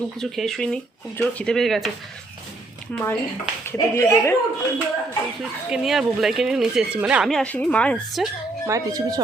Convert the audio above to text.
কিছু খেয়ে শুইনি, খুব জোর খিদে পেয়ে গেছে। মা খেতে দিয়ে দেবে। সুইটসকে নিয়ে আর বুবলাইকে নিয়ে নিচে এসেছি, মানে আমি আসিনি, মা এসছে, মায়ের পিছু পিছু।